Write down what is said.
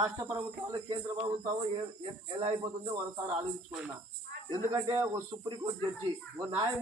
రాష్ట్ర ప్రభుత్వాలు, కేంద్ర ప్రభుత్వం ఎలా అయిపోతుందో ఒకసారి ఆలోచించుకున్నా. ఎందుకంటే ఓ supreme court judge, ఓ న్యాయ.